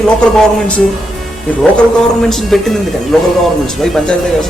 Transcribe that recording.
Local governments, మీరు local గవర్నమెంట్స్ని పెట్టింది ఎందుకని? లోకల్ గవర్నమెంట్స్ ఈ పంచాయతీ.